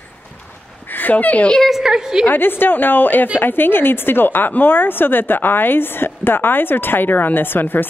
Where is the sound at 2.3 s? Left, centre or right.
Left.